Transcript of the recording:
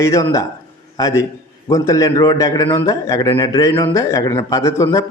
ఇది ఉందా? అది గుంతలు లేని రోడ్డు ఎక్కడైనా ఉందా? ఎక్కడైనా డ్రైన్ ఉందా? ఎక్కడైనా పద్ధతి ఉందా?